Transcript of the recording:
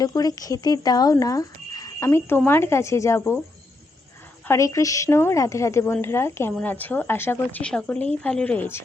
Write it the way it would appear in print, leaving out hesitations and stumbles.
করে খেতে দাও না, আমি তোমার কাছে যাব। হরে কৃষ্ণ, রাধে রাধে বন্ধুরা, কেমন আছো? আশা করছি সকলেই ভালো রয়েছে।